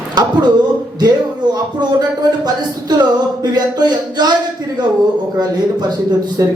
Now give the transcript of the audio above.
అప్పుడు ఉన్నటువంటి పరిస్థితుల్లో నువ్వు ఎంతో ఎంజాయ్గా తిరిగావు. ఒకవేళ లేని పరిస్థితి వచ్చేసరికి.